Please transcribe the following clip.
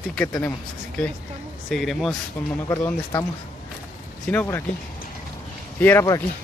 Ticket tenemos, así que seguiremos, pues no me acuerdo dónde estamos. Si no, por aquí. Sí, era por aquí.